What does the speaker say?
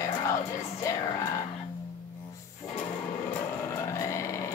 I'll just tear.